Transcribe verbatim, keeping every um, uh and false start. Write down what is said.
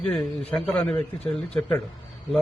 ఈ శంకర్ అనే వ్యక్తి చెల్లి చెప్పాడు. ఇలా.